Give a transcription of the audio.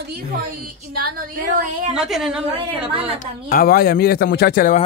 Dijo y Nano dijo. Pero ella no tiene nombre, era hermana también. Ah, vaya, mire, esta muchacha le va a